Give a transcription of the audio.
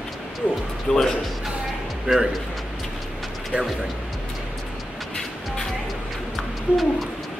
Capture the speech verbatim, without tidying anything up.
Ooh, delicious. Very good. Everything. Ooh.